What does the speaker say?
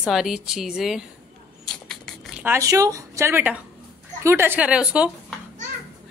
सारी चीज़ें। आशु चल बेटा, क्यों टच कर रहे हो उसको?